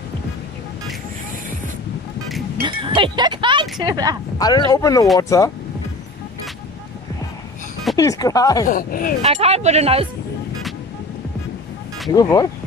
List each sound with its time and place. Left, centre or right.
2.6 s music: centre
3.8 s speech: centre
4.4 s speech: centre
7.9 s speech: centre
8.6 s speech: left
9.2 s speech: right
12.1 s speech: centre